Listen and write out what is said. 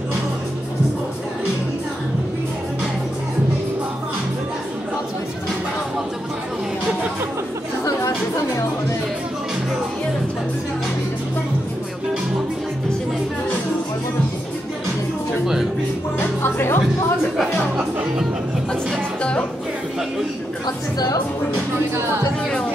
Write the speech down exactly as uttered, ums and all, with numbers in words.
아, 저 죄송해요. 죄송해요. 죄송해요. 아, 죄송해요. 네. 그리고 위에는 전층 이제 소장품이고 여기도 소장품이어서 대신에 얼마든지. 제 거예요. 아, 그래요? 아, 죄송해요. 아, 진짜 진짜요? 아, 진짜요? 저희가 죄송해요.